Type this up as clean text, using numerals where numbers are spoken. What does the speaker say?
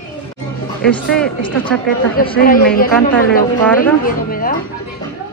Esta chaqueta jersey me encanta, leopardo.